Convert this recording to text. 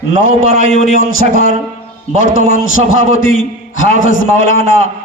Naopara union শাখার বর্তমান সভাপতি হাফেজ মাওলানা।